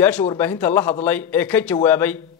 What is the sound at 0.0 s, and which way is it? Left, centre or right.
Speech, centre.